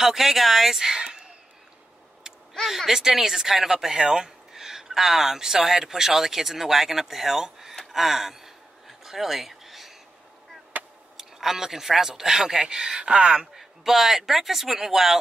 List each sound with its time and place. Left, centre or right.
0.0 s speech: centre
1.0 s whispering: right
2.6 s speech: centre
2.9 s speech: centre
7.9 s gasp: centre
9.0 s a sound: centre
11.1 s speech: centre
13.0 s speech: right
13.6 s speech: centre